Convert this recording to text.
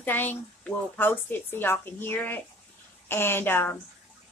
Thing, we'll post it so y'all can hear it. And